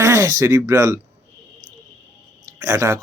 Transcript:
Cerebral attack.